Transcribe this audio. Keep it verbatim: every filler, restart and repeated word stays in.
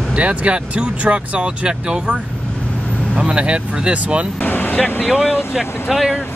Dad's got two trucks all checked over. I'm gonna head for this one. Check the oil, check the tires.